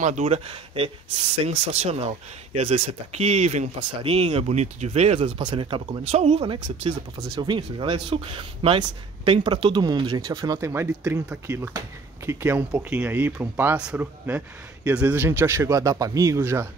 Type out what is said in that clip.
Madura é sensacional. E às vezes você tá aqui, vem um passarinho, é bonito de ver, às vezes o passarinho acaba comendo só uva, né, que você precisa para fazer seu vinho, seu geleia, suco, mas tem para todo mundo, gente. Afinal tem mais de 30 quilos aqui, que é um pouquinho aí para um pássaro, né? E às vezes a gente já chegou a dar para amigos, já.